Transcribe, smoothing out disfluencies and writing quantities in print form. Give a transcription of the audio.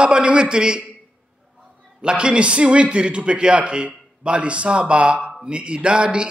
Saba ni witri, lakini si witri tu peke yake, bali saba ni idadi.